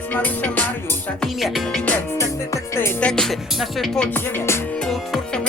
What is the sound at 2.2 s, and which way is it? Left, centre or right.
Music, left.